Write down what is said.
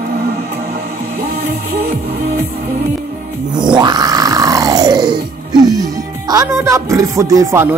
Wow! Another beautiful day for another.